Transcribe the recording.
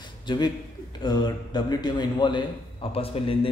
जो भी WTO में इन्वॉल्व है, आपस में लेन देन।